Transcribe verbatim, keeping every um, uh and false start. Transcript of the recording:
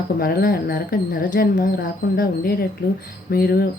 మరల నరక నరజన్మ రాకుండా ఉండేటట్లు మీరు.